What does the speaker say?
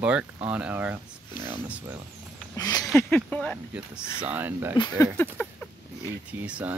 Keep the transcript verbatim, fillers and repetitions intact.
Embark on our, spin around this way. What? Get the sign back there. The A T sign.